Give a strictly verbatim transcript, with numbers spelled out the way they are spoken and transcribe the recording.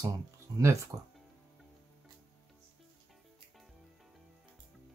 Sont, sont neufs, quoi.